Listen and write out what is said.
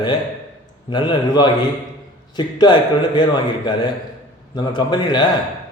நல்ல நிர்வாகி, ஸ்ட்ரிக்டாக இருக்கிறன்னு பேர் வாங்கியிருக்காரு. நம்ம கம்பெனியில்.